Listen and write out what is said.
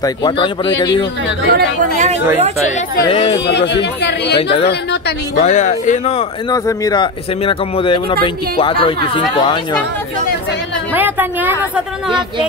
34 años parece que dijo. Yo le ponía 28. 33, algo así. 32. Vaya, y no se mira como de unos 24, 25 años. Vaya, también a nosotros nos afecta.